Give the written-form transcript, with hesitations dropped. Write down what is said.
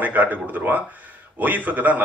காட்டி கொடுத்துருவான். ஒய்ஃபுக்கு தான்.